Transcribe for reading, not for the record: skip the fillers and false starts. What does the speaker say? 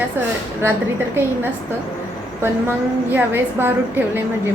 असं रात्री तर काही नसतं, पण मग यावेळेस भारूड ठेवले म्हणजे.